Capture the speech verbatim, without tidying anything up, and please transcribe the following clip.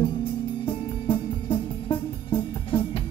(no speech)